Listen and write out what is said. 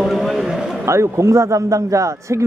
아유, 공사 담당자 책임.